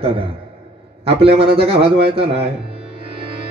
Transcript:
दादा आपल्या मनाचा का वाजवायचा नाही.